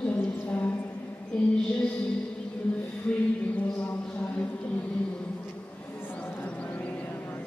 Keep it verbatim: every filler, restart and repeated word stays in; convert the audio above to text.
Les femmes, et Jésus, le fruit de vos entrailles, est béni.